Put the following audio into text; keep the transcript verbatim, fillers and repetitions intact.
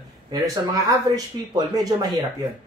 Pero sa mga average people, medyo mahirap yun.